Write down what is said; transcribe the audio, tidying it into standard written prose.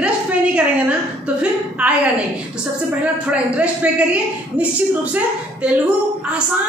Interest पे नहीं करेंगे ना तो फिर आएगा नहीं। तो सबसे पहला थोड़ा इंटरेस्ट पे करिए, निश्चित रूप से तेलुगु आसान।